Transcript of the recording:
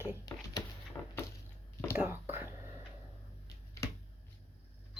Так.